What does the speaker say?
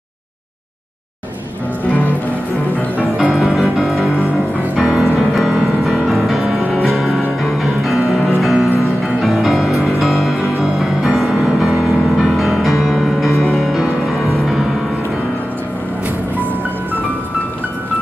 (no speech)